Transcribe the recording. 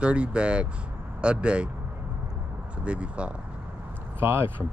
30 bags a day to maybe 5. 5 from